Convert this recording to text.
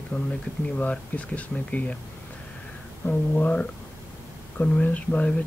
कि उन्होंने कितनी बार किस किस में की है। Were convinced by which.